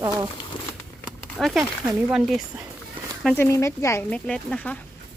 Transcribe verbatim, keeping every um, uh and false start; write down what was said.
So โอเค มี one this มันจะมีเม็ดใหญ่เม็ดเล็กนะคะ